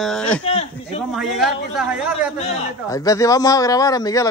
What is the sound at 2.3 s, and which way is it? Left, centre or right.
A man's voice, centre.